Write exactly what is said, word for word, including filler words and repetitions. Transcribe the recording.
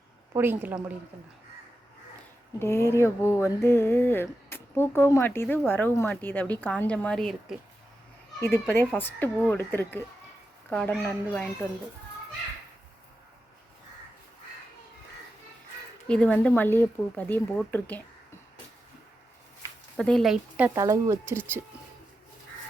பிடிங்கிக்கலாம் பிடிங்கிக்கலாம். டேரியோ பூ வந்து பூக்கவும் மாட்டேது, வரவும் மாட்டேது, அப்படியே காஞ்ச மாதிரி இருக்குது. இது இப்போதே ஃபஸ்ட்டு பூ எடுத்திருக்கு, கார்டன்லேருந்து வாங்கிட்டு வந்து. இது வந்து மல்லிகைப்பூ பதியம் போட்டிருக்கேன். இப்போதே லைட்டாக தளவு வச்சிருச்சு.